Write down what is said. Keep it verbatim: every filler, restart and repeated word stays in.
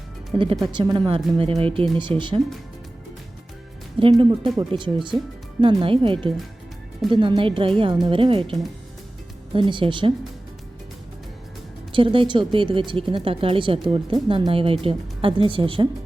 ഇതിൻ്റെ പച്ചമണം മാറുന്ന വരെ വഴറ്റിയതിന് ശേഷം രണ്ട് മുട്ട പൊട്ടിച്ചൊഴിച്ച് നന്നായി വഴറ്റുക. ഇത് നന്നായി ഡ്രൈ ആവുന്നവരെ വഴറ്റണം. അതിനുശേഷം ചെറുതായി ചോപ്പ് ചെയ്ത് വെച്ചിരിക്കുന്ന തക്കാളി ചേർത്ത് കൊടുത്ത് നന്നായി വഴറ്റുക. അതിനുശേഷം.